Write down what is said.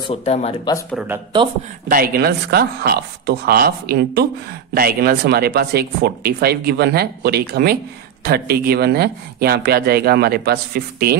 होता है हमारे पास product of diagonals का हाफ। तो half into diagonals हमारे पास एक 45 गिवन है और एक हमें 30 गिवन है। यहाँ पे आ जाएगा हमारे पास 15।